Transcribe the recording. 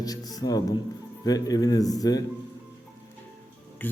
Çıktısını alın ve evinizde.